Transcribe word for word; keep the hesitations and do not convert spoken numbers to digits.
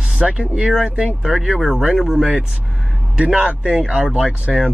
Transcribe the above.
Second year, I think, third year, we were random roommates. Did not think I would like Sam.